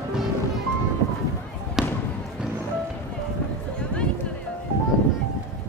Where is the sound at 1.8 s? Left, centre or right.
Centre.